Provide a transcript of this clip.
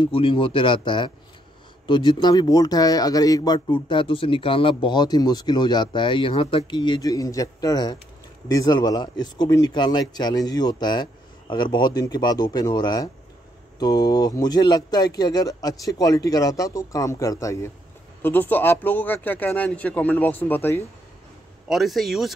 Cooling होते रहता है। तो जितना भी बोल्ट है अगर एक बार टूटता है तो उसे निकालना बहुत ही मुश्किल हो जाता है। यहाँ तक कि ये जो इंजेक्टर है डीजल वाला, इसको भी निकालना एक चैलेंज ही होता है अगर बहुत दिन के बाद ओपन हो रहा है। तो मुझे लगता है कि अगर अच्छे क्वालिटी का रहता तो काम करता ही है। तो दोस्तों आप लोगों का क्या कहना है नीचे कमेंट बॉक्स में बताइए। और इसे यूज़